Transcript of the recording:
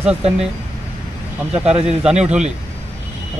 तसंच त्यांनी आमच्या कार्याची जाणीव ठेवली.